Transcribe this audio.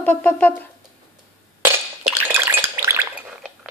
Up, up, up, up.